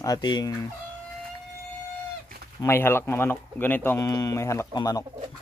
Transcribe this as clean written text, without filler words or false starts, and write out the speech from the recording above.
Ating may halak na manok. Ganito ang may halak na manok.